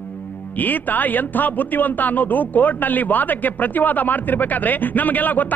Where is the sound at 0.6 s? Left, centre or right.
Left.